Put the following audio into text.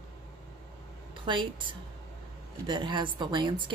plate that has the landscape.